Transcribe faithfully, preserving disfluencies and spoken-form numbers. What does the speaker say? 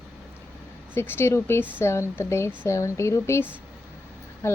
Sixty rupees. Seventh day seventy rupees.